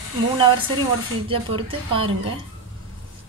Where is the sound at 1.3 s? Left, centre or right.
Centre.